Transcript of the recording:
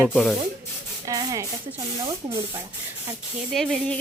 হ্যাঁ, এটা হচ্ছে চন্দননগর কুমোরপাড়া। আর খেয়ে দিয়ে বেরিয়ে।